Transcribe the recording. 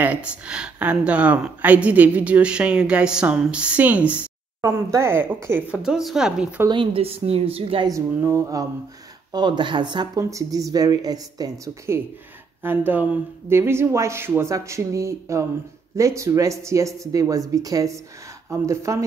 And I did a video showing you guys some scenes from there. Okay, for those who have been following this news, you guys will know all that has happened to this very extent. Okay, and the reason why she was actually laid to rest yesterday was because the family.